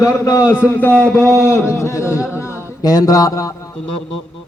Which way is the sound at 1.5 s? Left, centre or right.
Left.